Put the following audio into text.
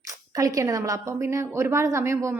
കളിക്കണ്ടേ നമ്മൾ. അപ്പം പിന്നെ ഒരുപാട് സമയം പോകും.